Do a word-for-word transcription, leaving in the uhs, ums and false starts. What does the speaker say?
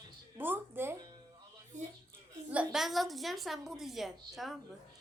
Bu de. La- ben la diyeceğim, sen bu diyeceksin. Tamam mı?